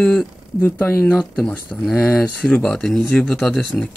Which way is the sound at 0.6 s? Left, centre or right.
Left.